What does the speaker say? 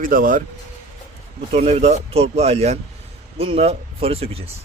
Vida var. Bu tornavida torklu alyan. Bununla farı sökeceğiz.